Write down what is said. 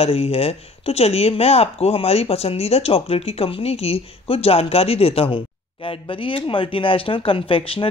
रही है। तो चलिए मैं आपको हमारी पसंदीदा चॉकलेट की कंपनी की कुछ जानकारी देता हूँ। कैडबरी एक मल्टीनेशनल कन्फेक्शनरी।